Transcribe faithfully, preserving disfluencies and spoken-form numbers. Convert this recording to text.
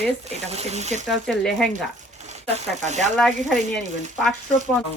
এটা হচ্ছে নিচেরটা হচ্ছে লেহেঙ্গা, পঞ্চাশ টাকা। যার লাগে খালি নিয়ে নেবেন, পাঁচশো পঞ্চাশ।